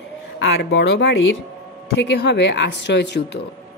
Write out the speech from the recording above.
আর বড় বাড়ির থেকে হবে আশ্রয়চ্যুত।